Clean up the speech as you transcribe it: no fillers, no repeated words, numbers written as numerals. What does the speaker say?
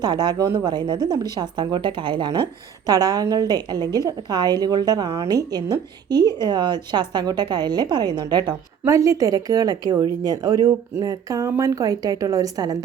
തടാകം എന്ന് പറയുന്നത് നമ്മുടെ ശാസ്താംകോട്ട കായലാണ്. തടാകങ്ങളുടെ അല്ലെങ്കിൽ കായലുകളുടെ റാണി എന്നും ഈ ശാസ്താംകോട്ട കായലിനെ പറയുന്നുണ്ട് കേട്ടോ. വലിയ തിരക്കുകളൊക്കെ ഒഴിഞ്ഞ് ഒരു calm and ക്വയറ്റായിട്ടുള്ള ഒരു സ്ഥലം.